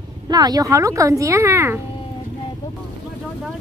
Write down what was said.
Lỏ vô họ lúc cần gì đó ha.